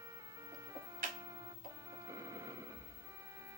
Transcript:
(no speech)